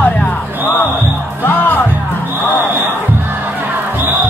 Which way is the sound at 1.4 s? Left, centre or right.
Left.